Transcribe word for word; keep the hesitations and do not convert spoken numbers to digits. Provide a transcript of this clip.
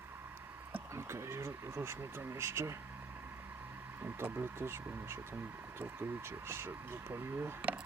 Okej, ruszmy tam jeszcze tą tabletę też, bo mi się tam całkowicie jeszcze dopaliło.